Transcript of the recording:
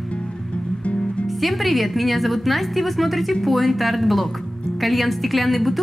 Всем привет! Меня зовут Настя, и вы смотрите Point Art Blog. Кальян в стеклянной бутылке.